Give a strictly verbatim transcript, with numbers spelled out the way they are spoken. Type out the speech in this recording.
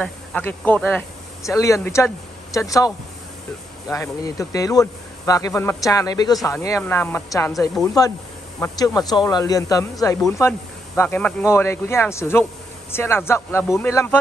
À cái cột này này sẽ liền với chân, chân sau. Đây mọi người nhìn thực tế luôn. Và cái phần mặt tràn này bên cơ sở như em làm mặt tràn dày bốn phân, mặt trước mặt sau là liền tấm dày bốn phân. Và cái mặt ngồi này quý khách hàng sử dụng sẽ là rộng là bốn mươi lăm phân.